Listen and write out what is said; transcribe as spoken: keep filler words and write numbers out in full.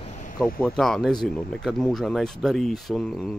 Kaut ko tā, nezinu, nekad mūžā neesmu darījis un, un.